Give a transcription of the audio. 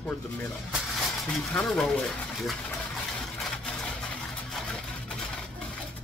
Toward the middle. So you kind of roll it this way.